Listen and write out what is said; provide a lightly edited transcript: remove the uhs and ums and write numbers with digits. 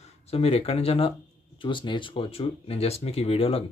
So మీరు ఎక్కడి నుంచైనా చూసి నేర్చుకోవచ్చు. నేను జస్ట్ మీకు ఈ వీడియోలో